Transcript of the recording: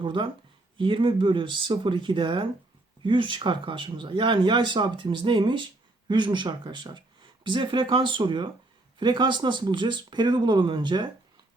Buradan 20 bölü 0,2'den 100 çıkar karşımıza. Yani yay sabitimiz neymiş? 100'müş arkadaşlar. Bize frekans soruyor. Frekans nasıl bulacağız? Periyodu bulalım önce.